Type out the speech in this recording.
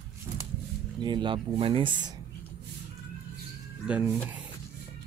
Ni labu manis dan.